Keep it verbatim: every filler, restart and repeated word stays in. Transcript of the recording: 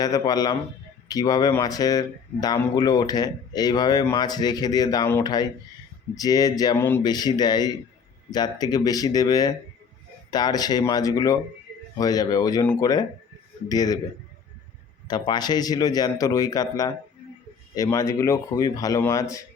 বোঝাতে পারলাম কীভাবে মাছের দামগুলো ওঠে। এইভাবে মাছ রেখে দিয়ে দাম ওঠায়। যে যেমন বেশি দেয়, যার থেকে বেশি দেবে তার সেই মাছগুলো হয়ে যাবে, ওজন করে দিয়ে দেবে। তা পাশেই ছিল জ্যান্ত রুই কাতলা। এই মাছগুলো খুবই ভালো মাছ।